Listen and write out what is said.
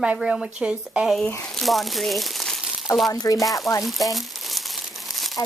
My room, which is a laundromat one thing. And